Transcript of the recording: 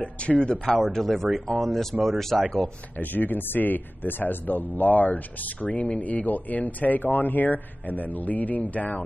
To the power delivery on this motorcycle. As you can see, this has the large Screaming Eagle intake on here and then leading down.